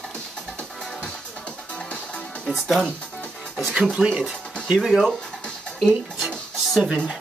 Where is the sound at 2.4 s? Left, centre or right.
Centre.